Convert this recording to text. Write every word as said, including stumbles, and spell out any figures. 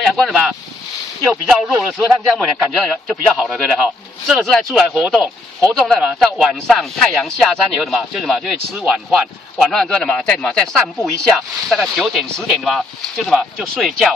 阳光什么又比较弱的时候，他这样感觉到就比较好了，对不对哈？这个是在出来活动，活动在什么？在晚上太阳下山以后什么，就什么就会吃晚饭，晚饭之后什么，再什么再散步一下，大概九点十点什么，就什么就睡觉。